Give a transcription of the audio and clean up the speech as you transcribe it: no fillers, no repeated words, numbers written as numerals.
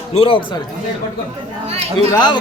నువ్వు రా ఒకసారి, నువ్వు రా.